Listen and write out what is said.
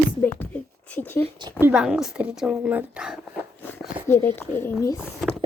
Bekle. Çekil. Çekil, ben göstereceğim onları da. Yedeklerimiz.